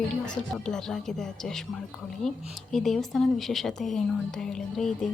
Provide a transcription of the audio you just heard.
Video ಸ್ವಲ್ಪ blur ಆಗಿದೆ, adjust ಮಾಡ್ಕೊಳ್ಳಿ. ಈ ದೇವಸ್ಥಾನದ ವಿಶೇಷತೆ ಏನು ಅಂತ ಹೇಳಿದರೆ, ಈ.